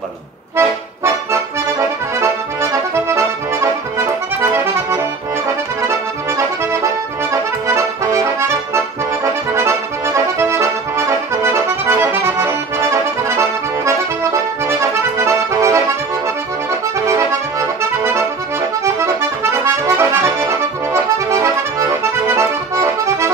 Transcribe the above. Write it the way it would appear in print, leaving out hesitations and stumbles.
(no speech)